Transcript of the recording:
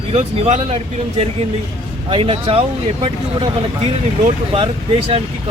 ఈరోజు నివాళులు అర్పించడం జరిగింది. ఆయన చావు ఎప్పటికీ కూడా మన తీరని లోటు భారతదేశానికి.